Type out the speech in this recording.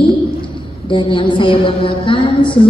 Dan yang saya banggakan,